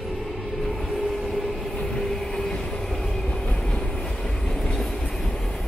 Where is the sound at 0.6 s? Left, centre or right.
Centre.